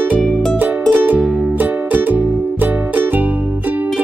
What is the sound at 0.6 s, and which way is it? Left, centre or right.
Music, right.